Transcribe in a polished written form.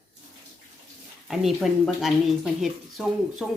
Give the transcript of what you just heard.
อันนี้เพิ่นเบิ่งอันนี้เพิ่นเฮ็ดทรง